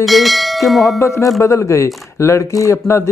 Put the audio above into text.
गई कि मोहब्बत में बदल गई। लड़की अपना।